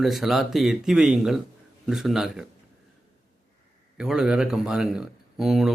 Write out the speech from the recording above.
சலாத்தை எத்தி வையுங்கள் என்று சொன்னார்கள். எவ்வளோ இறக்கம் பாருங்கள்.